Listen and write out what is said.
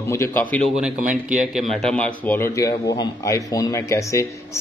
मुझे काफ़ी लोगों ने कमेंट किया कि मेटामास्क वॉलेट जो है वो हम आईफोन में कैसे